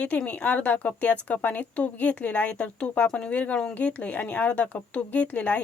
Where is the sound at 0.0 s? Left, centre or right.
Centre.